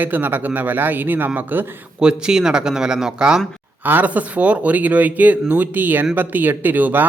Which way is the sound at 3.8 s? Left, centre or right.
Right.